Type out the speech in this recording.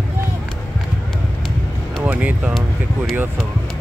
Qué bonito, qué curioso.